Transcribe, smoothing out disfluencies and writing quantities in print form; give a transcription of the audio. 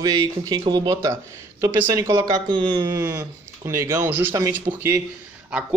Ver aí com quem que eu vou botar. Tô pensando em colocar com o Negão, justamente porque a cor.